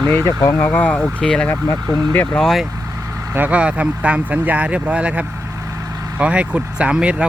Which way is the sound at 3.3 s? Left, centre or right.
Right.